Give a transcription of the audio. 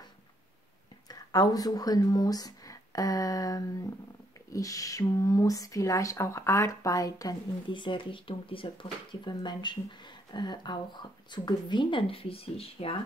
aussuchen muss. Ich muss vielleicht auch arbeiten in diese Richtung, diese positiven Menschen auch zu gewinnen für sich, ja.